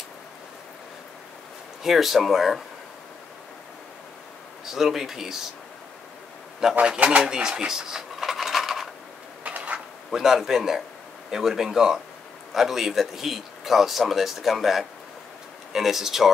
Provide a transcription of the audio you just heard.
Here somewhere, this little bitty piece, not like any of these pieces, would not have been there. It would have been gone. I believe that the heat caused some of this to come back, and this is charred.